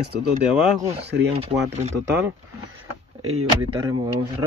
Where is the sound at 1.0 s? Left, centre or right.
Right.